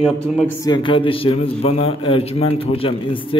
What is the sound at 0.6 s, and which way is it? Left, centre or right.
A man's voice, centre.